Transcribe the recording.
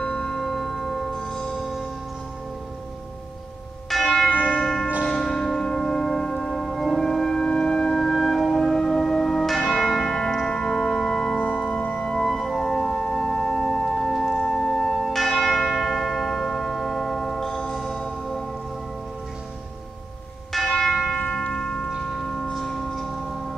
(no speech)